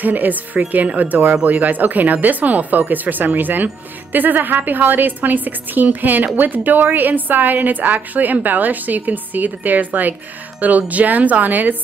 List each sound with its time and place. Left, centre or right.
0.0 s a woman's voice: right